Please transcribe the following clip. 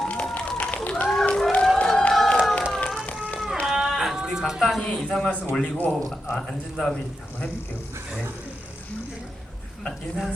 네, 우리 간단히 인사 말씀 올리고 앉은 다음에 한번 해볼게요. 네. 인사.